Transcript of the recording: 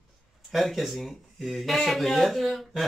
Herkesin yaşadığı yer.